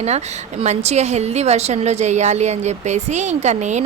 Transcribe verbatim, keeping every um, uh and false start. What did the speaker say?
మంచిగా హెల్దీ వర్షన్లో చేయాలి అని చెప్పేసి ఇంకా నేను.